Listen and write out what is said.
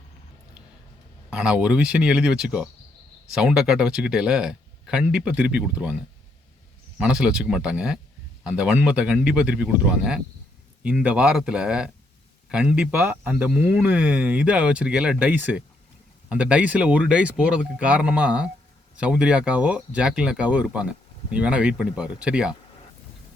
ஆனால் ஒரு விஷயம் நீ எழுதி வச்சுக்கோ, சவுண்டை காட்ட வச்சுக்கிட்டேல கண்டிப்பாக திருப்பி கொடுத்துருவாங்க. மனசில் வச்சுக்க மாட்டாங்க. அந்த வன்மத்தை கண்டிப்பாக திருப்பி கொடுத்துருவாங்க. இந்த வாரத்தில் கண்டிப்பாக அந்த 3 இதை வச்சுருக்கேல டைஸு, அந்த டைஸில் ஒரு டைஸ் போகிறதுக்கு காரணமாக சௌந்தர்யா அக்காவோ ஜாக்லின் அக்காவோ இருப்பாங்க. நீ வேணால் வெயிட் பண்ணி பாரு, சரியா?